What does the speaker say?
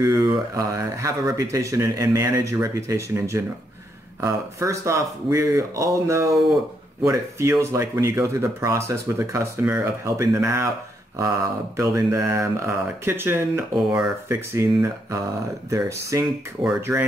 Have a reputation and manage your reputation in general. First off, we all know what it feels like when you go through the process with a customer of helping them out, building them a kitchen or fixing their sink or drain.